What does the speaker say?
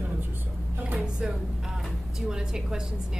Minutes or so. Okay, so do you want to take questions now?